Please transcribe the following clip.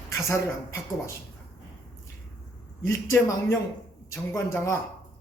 가사를 한번 바꿔봤습니다. 일제망령 정관장아.